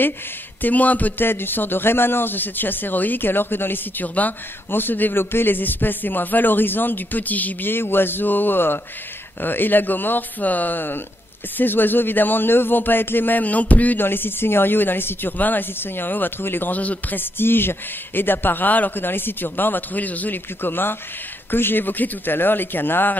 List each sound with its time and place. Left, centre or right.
0.6 s speech: left
1.1 s a man's voice: left
4.0 s speech: left
4.6 s a man's voice: left
5.2 s a man's voice: left
7.7 s a man's voice: left
13.4 s a man's voice: left
13.9 s a man's voice: left
15.3 s speech: left
15.8 s a man's voice: left
16.7 s a man's voice: left
17.2 s a man's voice: left
18.9 s a man's voice: left
20.6 s a man's voice: left